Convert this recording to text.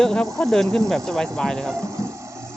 อะครับเขาเดินขึ้นแบบสบายๆเลยครับ